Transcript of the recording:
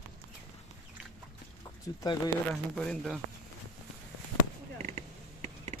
जुत्ताको यो राख्नु पऱ्यो नि त।